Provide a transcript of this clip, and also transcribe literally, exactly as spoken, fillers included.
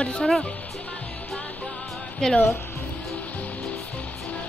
Di sana. Gitu.